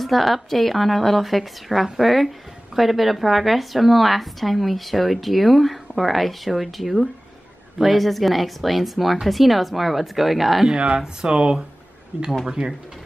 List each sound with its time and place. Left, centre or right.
0.0 s a woman's voice: centre
11.0 s speech: centre